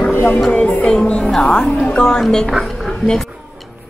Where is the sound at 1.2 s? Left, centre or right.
Centre.